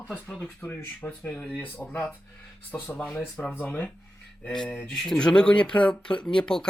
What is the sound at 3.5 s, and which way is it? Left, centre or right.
Speech, left.